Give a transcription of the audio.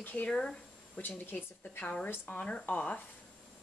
Indicator, which indicates if the power is on or off.